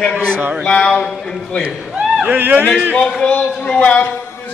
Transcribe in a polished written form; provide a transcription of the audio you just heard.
Have been loud and clear. And they spoke all throughout this.